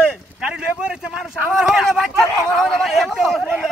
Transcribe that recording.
গাড়ি লয়ে বইরেছে মানুষ। আমার হলে বাচ্চা, আমার হলে বাচ্চা।